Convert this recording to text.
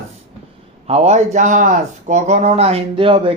হাওয়াই জাহাজ কখনো না, হিন্দি হবে।